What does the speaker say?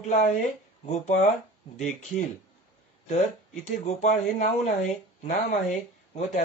कुठला आहे? गोपाळ देखील. तर इथे गोपाळ हे नाऊन आहे, नाम आहे व त्या.